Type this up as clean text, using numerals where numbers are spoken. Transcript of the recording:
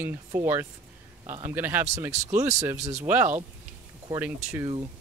Forth. I'm going to have some exclusives as well, according to